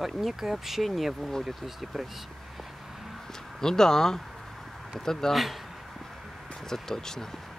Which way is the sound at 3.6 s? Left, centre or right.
Centre.